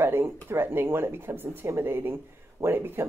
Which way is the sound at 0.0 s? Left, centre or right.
Right.